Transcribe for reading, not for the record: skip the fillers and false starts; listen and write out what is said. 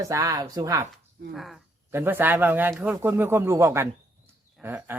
ษาสุภาพ ค่ะ กันภาษาว่าไงคนมีความรู้เว้ากัน